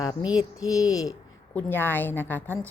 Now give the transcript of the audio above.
มีดที่คุณยายนะคะท่าน